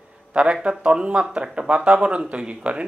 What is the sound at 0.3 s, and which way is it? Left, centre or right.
Speech, right.